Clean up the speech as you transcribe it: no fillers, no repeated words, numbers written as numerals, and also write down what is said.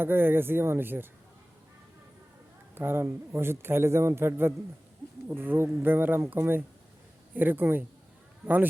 হয়ে গেছে কি মানুষের। কারণ ওষুধ খাইলে যেমন পেট ব্যথা রোগ বেমারাম কমে, এরকমই মানুষ।